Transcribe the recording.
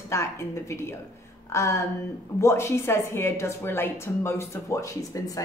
That in the video. What she says here does relate to most of what she's been saying.